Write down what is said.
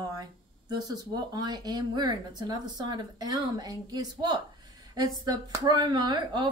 This is what I am wearing. It's another side of Elm, and guess what? It's the promo of